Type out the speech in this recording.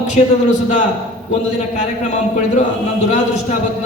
ಕ್ಷೇತ್ರದಲ್ಲೂ ಸುಧಾ ಒಂದು ದಿನ ಕಾರ್ಯಕ್ರಮ ಹಮ್ಮಿಕೊಂಡಿದ್ರು. ನನ್ನ ದುರಾದೃಷ್ಟ ಅವತ್ತು.